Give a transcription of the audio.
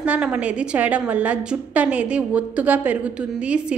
స్నానం అనేది చేయడం వల్ల జుట్టు అనేది ఒత్తుగా పెరుగుతుంది.